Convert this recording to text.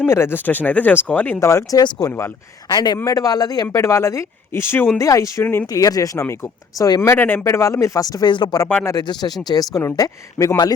మీరు రిజిస్ట్రేషన్ అయితే చేసుకోవాలి ఇంతవరకు చేసుకోని వాళ్ళు. అండ్ ఎంఎడ్ వాళ్ళది, ఎంపెడ్ వాళ్ళది ఇష్యూ ఉంది. ఆ ఇష్యూని నేను క్లియర్ చేసిన మీకు. So MEd and MPEd వాళ్ళు మీరు ఫస్ట్ ఫేజ్లో పొరపాటున రిజిస్ట్రేషన్ చేసుకుని ఉంటే మీకు మళ్ళీ